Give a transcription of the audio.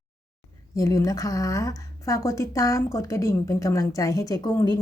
อย่าลืมนะคะ ฝากกดติดตามกดกระดิ่งเป็นกำลังใจให้เจ๊กุ้งนิด